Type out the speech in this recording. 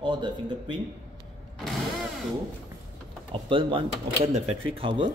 All the fingerprint, you have to open the battery cover.